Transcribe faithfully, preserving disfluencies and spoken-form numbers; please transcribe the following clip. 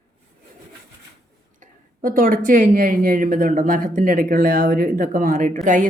അപ്പോൾ തുടച്ച് കഴിഞ്ഞ് കഴിഞ്ഞ് കഴിയുമ്പോൾ ഇതുണ്ടോ, നഖത്തിന്റെ ഇടയ്ക്കുള്ള ആ ഒരു ഇതൊക്കെ മാറിയിട്ട് കൈ.